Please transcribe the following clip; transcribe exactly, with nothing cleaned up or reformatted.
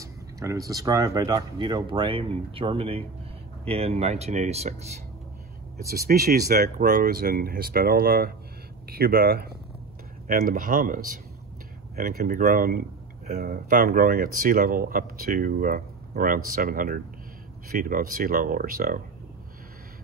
And it was described by Doctor Guido Brame in Germany in nineteen eighty-six. It's a species that grows in Hispaniola, Cuba, and the Bahamas, and it can be grown, uh, found growing at sea level up to uh, around seven hundred feet above sea level or so.